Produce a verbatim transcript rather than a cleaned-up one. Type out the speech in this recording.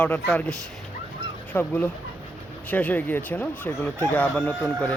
Order target সবগুলো শেষ হয়ে গিয়েছিল, সেগুলো থেকে আবার নতুন করে।